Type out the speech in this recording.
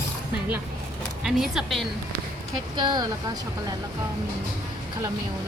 ไหนล่ะ อันนี้จะเป็นแครกเกอร์แล้วก็ช็อกโกแลตแล้วก็มีคาราเมล